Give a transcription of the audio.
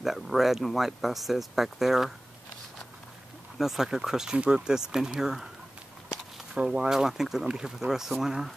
That red and white bus is back there. That's like a Christian group that's been here for a while. I think they're going to be here for the rest of the winter.